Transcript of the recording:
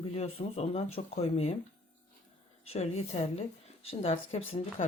Biliyorsunuz, ondan çok koymayayım. Şöyle yeterli. Şimdi artık hepsini bir